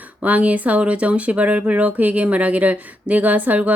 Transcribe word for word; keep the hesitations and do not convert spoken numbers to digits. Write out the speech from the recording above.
왕이 사울의 종 시바를 불러 그에게 말하기를 네가 사울과.